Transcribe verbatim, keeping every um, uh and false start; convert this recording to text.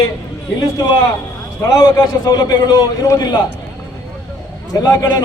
ನಿಲ್ಲಿಸುವ ಸ್ಥಳಾವಕಾಶ ಸೌಲಭ್ಯಗಳು ಇರುವುದಿಲ್ಲ. ಎಲ್ಲ ಕಡೆ.